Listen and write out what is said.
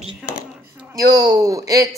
Yo, it's